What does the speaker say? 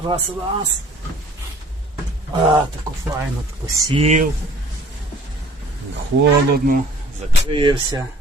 Раз, раз. А, тако файно, тако сів. Не холодно, закрився.